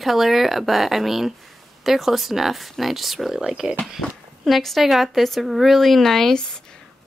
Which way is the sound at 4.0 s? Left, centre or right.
Centre.